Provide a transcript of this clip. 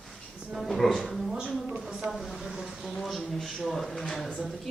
Прошу. Зіновій Іванович, ми можемо прописати, наприклад, в положення, що за такі